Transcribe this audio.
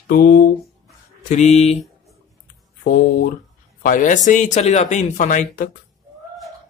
2 3 4 5, ऐसे ही चले जाते हैं इन्फानाइट तक।